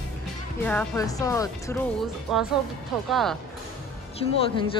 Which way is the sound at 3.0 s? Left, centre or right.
Centre.